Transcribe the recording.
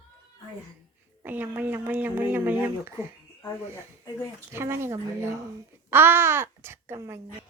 아야. 말랑 말랑 말랑 말랑 말랑. 놓고. 아이고야, 아이고야. 할머니가 물론. 아, 잠깐만요.